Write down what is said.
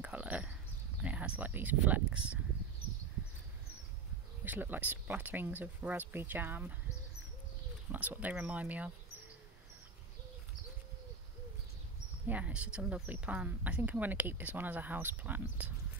Colour, and it has like these flecks which look like splatterings of raspberry jam. That's what they remind me of. Yeah, it's just a lovely plant. I think I'm going to keep this one as a house plant.